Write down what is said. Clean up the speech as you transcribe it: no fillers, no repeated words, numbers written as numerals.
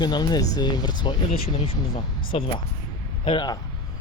Regionalny z Wrocławia L72 102 RA.